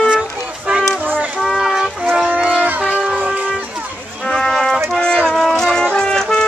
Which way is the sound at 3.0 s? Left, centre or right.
Centre.